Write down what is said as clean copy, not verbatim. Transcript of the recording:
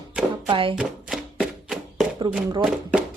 เข้าไป ปรุงรส